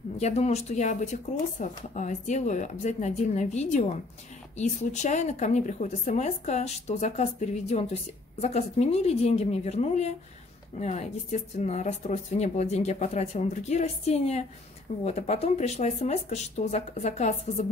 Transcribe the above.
Я думаю, что я об этих кроссах сделаю обязательно отдельное видео. И случайно ко мне приходит смс, что заказ переведен, то есть заказ отменили, деньги мне вернули. Естественно, расстройства не было, деньги я потратила на другие растения. Вот. А потом пришла смс, что заказ